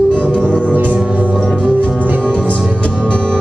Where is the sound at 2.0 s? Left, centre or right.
Right.